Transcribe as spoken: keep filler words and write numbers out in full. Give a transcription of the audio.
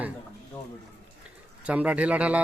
চামড়া ঢিলা ঢালা।